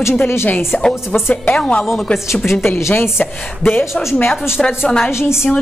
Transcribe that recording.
De inteligência, ou se você é um aluno com esse tipo de inteligência, deixa os métodos tradicionais de ensino.